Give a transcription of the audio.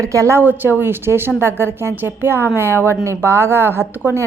ఇక్కడికి ఎలా వచ్చావు ఈ స్టేషన్ దగ్గరికి అని చెప్పి ఆమె వాడిని బాగా హత్తుకొని.